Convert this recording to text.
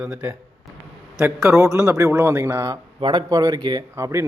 வந்துட்டு தெக்க ரோட்லேருந்து அப்படியே உள்ளே வந்தீங்கன்னா வடக்கு போகிற வரைக்கும் அப்படியே.